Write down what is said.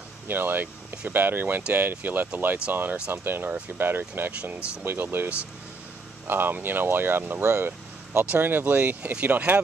You know, like if your battery went dead, if you let the lights on or something, or if your battery connections wiggled loose, you know, while you're out on the road. Alternatively, if you don't have